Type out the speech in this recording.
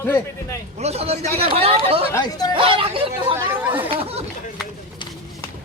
কোনো সদরি জায়গা।